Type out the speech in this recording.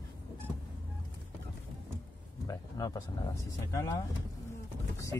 Ve, no pasa nada. Si se cala, si.